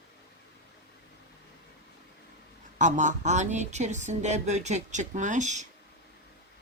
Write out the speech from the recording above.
Ama hane içerisinde böcek çıkmış.